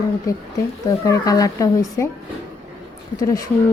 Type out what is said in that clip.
দেখতে তরকারি কালারটা হয়েছে কতটা সুন্দর।